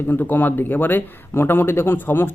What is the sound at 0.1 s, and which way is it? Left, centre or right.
Speech, left.